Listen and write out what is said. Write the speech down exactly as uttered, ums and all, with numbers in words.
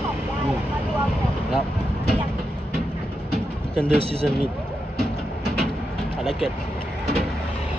Mm. Yep. Tender seasoned meat. I like it.